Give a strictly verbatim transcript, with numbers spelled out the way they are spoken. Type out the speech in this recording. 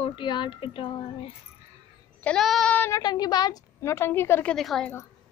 छोटी आठ के टावर में। चलो नौटंकी बाज नौटंकी करके दिखाएगा।